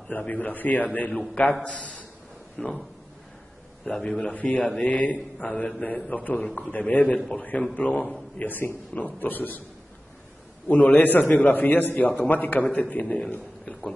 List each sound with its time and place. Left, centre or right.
0.3 s a man's voice: left
2.6 s a man's voice: centre
3.8 s a man's voice: centre
7.2 s a man's voice: centre
8.4 s a man's voice: left
10.7 s a man's voice: left